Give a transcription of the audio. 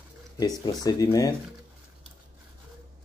Esse procedimento.